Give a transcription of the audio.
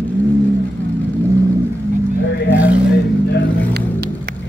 There you have it, ladies and gentlemen.